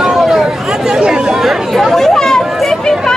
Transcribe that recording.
We have 55.